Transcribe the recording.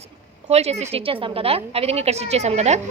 Hold చేసి stitch చేస్తాం కదా, ఆ విధంగా ఇక్కడ స్టిచ్ చేసాం కదా.